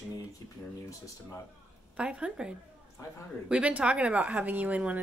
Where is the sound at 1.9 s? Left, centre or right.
Centre.